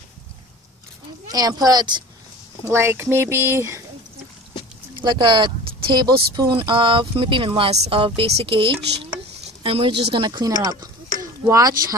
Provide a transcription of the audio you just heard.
And put like maybe like a tablespoon of, maybe even less, of Basic H, and we're just gonna clean it up. Watch.